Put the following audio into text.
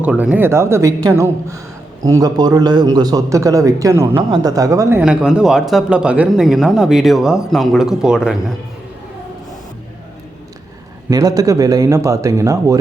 கொள்ளுங்க. ஏதாவது விற்கணும், உங்கள் பொருள் உங்கள் சொத்துக்களை விற்கணுன்னா அந்த தகவல் எனக்கு வந்து வாட்ஸ்அப்பில் பகிர்ந்தீங்கன்னா நான் வீடியோவாக நான் உங்களுக்கு போடுறேங்க. நிலத்துக்கு விலைன்னு பார்த்தீங்கன்னா ஒரு